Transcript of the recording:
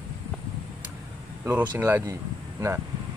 Lurusin lagi. Nah,